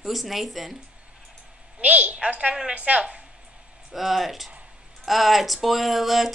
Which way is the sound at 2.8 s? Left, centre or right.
Right.